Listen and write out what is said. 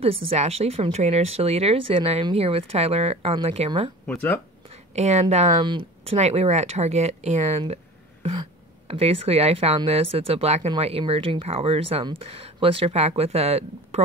This is Ashley from Trainers to Leaders, and I'm here with Tyler on the camera. What's up? And tonight we were at Target, and basically I found this. It's a black and white Emerging Powers blister pack with a